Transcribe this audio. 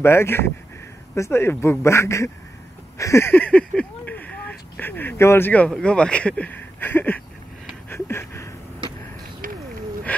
Bag? That's not your book bag. Come on, let's go. Go back.